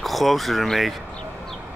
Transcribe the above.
Closer to me.